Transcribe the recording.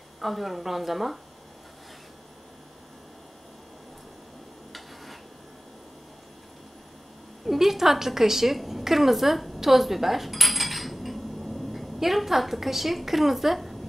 Alıyorum rondama. Bir tatlı kaşığı kırmızı toz biber. Yarım tatlı kaşığı kırmızı